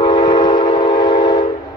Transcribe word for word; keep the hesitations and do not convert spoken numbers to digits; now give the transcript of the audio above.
(no speech)